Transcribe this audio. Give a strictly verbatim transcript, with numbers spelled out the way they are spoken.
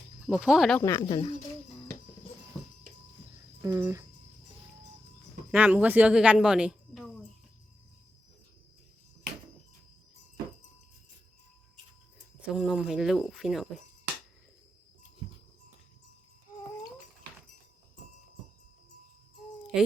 บ่พอดอกน้ำซั่นน่ะ อืม น้ำหัวเสือคือกันบ่นี่ โดย ส่งนมให้ลูกพี่น้องเอ้ย